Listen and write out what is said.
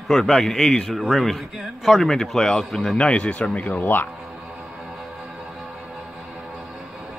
Of course, back in the 80s, the Red Wings hardly made the playoffs, but in the 90s, they started making it a lot.